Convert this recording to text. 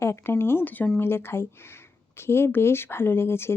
একটা নিয়ে দুজন মিলে খাই। খেয়ে বেশ ভালো লেগেছিল।